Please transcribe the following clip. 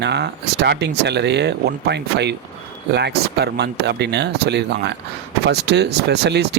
Starting சேலரியே 1.5 lakhs per month அப்படின்னு சொல்லியிருக்காங்க. First specialist.